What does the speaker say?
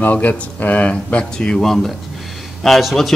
I'll get back to you on that. So what